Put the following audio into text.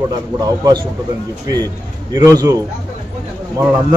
కూడా అవకాశం ఉంటుందని చెప్పి ఈరోజు మనల్ని అందరినీ.